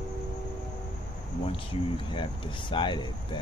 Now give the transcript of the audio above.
Once you have decided that.